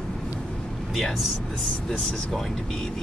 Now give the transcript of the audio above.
Yes, this is going to be the